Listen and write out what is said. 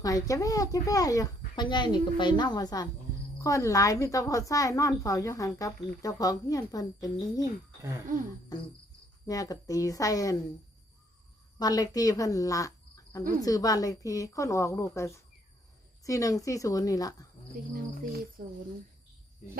ไห้จะแว่จะแว่อยู่พ่อใหญ่นี่ก็ไปนำว่าซั่นคนหลายมีแต่พ่อชายนอนเฝ้าอยู่หันกับเจ้าของเฮียนเพิ่นเป็นแม่ยิ่ง อืม อันแม่ก็ตีใส่อันบ้านเลขที่เพิ่นละอันเพิ่นซื้อบ้านเลขที่คนออกลูกก็4140นี่ละ 4140